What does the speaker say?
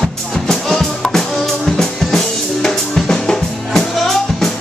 Oh, oh, yeah.